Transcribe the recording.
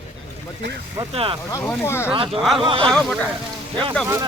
50. હા, મોટા એકદમ.